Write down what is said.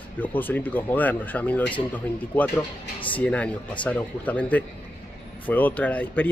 Los Juegos Olímpicos modernos, ya 1924, 100 años pasaron justamente, fue otra la experiencia.